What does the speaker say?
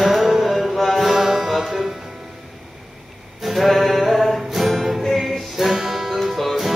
ลิกลาฝาก แผล ให้ฉันต้องทน